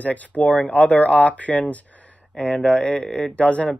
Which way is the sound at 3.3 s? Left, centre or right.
Left.